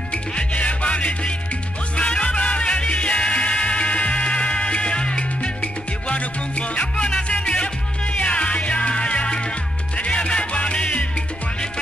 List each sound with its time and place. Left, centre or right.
0.1 s music: left